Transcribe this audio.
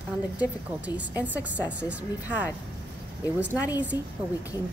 On the difficulties and successes we've had. It was not easy, but we came.